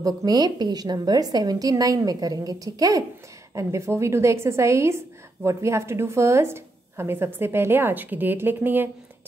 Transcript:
Book में page number 79 में करेंगे, ठीक है। And before we do the exercise, what we have to do first, हमें सबसे पहले आज की डेट लिखनी है।